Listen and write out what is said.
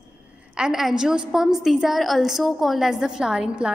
And angiosperms, these are also called as the flowering plant.